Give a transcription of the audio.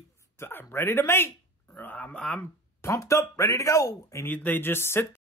I'm ready to mate. I'm pumped up, ready to go. And they just sit